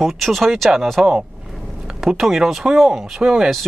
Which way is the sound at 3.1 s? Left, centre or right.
Centre.